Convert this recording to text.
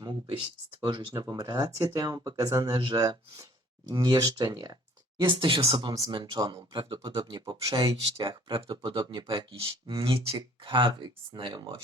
Mógłbyś stworzyć nową relację, to ja mam pokazane, że jeszcze nie. Jesteś osobą zmęczoną, prawdopodobnie po przejściach, prawdopodobnie po jakichś nieciekawych znajomościach.